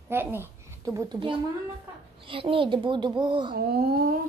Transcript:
Lihat nih, debu-debu. Yang mana, Kak? Lihat nih, debu-debu. Oh.